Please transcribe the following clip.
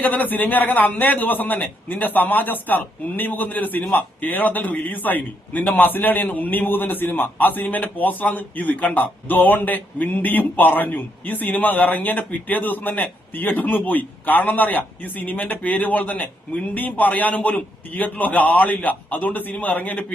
തന്നെ സിനിമ ഇറങ്ങുന്ന അന്നേ ദിവസം തന്നെ നിന്റെ സമാജ സ്റ്റാർ ഉണ്ണിമുകുന്ദന്റെ ഒരു സിനിമ കേരളത്തിൽ റിലീസായി. നിന്റെ മസിലളിയൻ ഉണ്ണിമുകുന്ദന്റെ സിനിമ, ആ സിനിമന്റെ പോസ്റ്ററാണ് ഇത് കണ്ട. ദോണ്ടെ മിണ്ടിയും പറഞ്ഞു. ഈ സിനിമ ഇറങ്ങിയതിന്റെ പിറ്റേ ദിവസം തന്നെ തിയേറ്ററിൽ നിന്ന് പോയി. കാരണം എന്താ അറിയാ, ഈ സിനിമന്റെ പേര് പോലെ തന്നെ മിണ്ടിയും പറയാനും പോലും തിയേറ്ററിൽ ഒരാളില്ല. അതുകൊണ്ട് സിനിമ ഇറങ്ങിയതിന്റെ